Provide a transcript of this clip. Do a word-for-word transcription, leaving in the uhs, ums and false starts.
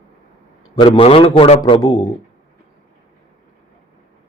మరి మనల్ని కూడా ప్రభువు.